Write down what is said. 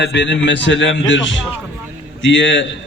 Benim meselemdir diye.